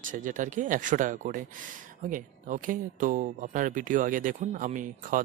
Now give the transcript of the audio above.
যেটা আর কি 100 টাকা করে। ওকে ওকে, তো আপনারা ভিডিও আগে দেখুন, আমি খাওয়া।